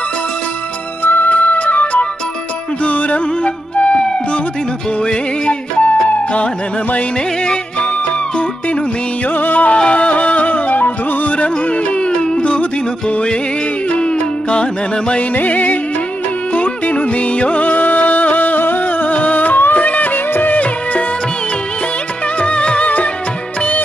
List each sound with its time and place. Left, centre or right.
1.0 s music: left
1.3 s music: left
5.0 s music: left
9.3 s music: left
9.8 s music: left
13.9 s music: left
15.3 s music: left
22.4 s music: left